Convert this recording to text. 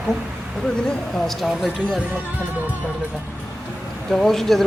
അപ്പോൾ ഇതിന് സ്റ്റാർ ലൈറ്റും കാര്യങ്ങളൊക്കെ ഉണ്ട് ഡോർ പാഡിലൊക്കെ അത്യാവശ്യം ചെയ്തിട്ട്.